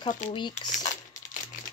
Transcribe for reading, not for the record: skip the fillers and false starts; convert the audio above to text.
Couple weeks.